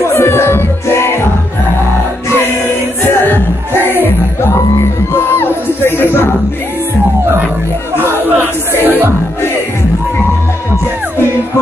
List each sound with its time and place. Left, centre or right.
0.0 s music: left
2.2 s music: left
3.7 s music: right
5.1 s crowd: left
8.2 s music: right